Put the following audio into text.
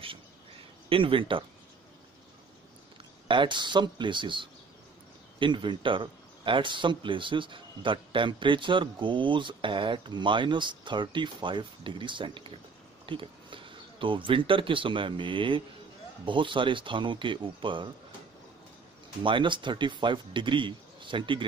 In winter at some places, in winter at some places the temperature goes at -35 degree centigrade. ठीक है, तो winter के समय में बहुत सारे स्थानों के ऊपर -35 डिग्री सेंटीग्रेड।